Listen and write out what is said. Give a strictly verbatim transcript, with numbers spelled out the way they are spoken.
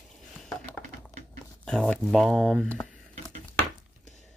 Alec Bohm.